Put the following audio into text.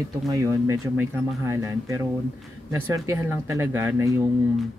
Ito ngayon, medyo may kamahalan, pero naswertehan lang talaga na yung